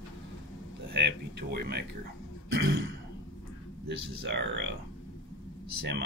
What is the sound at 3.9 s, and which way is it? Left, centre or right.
Speech, right.